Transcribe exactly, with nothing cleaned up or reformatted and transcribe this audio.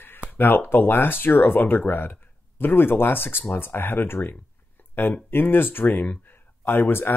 Now, the last year of undergrad, literally the last six months, I had a dream. And in this dream, I was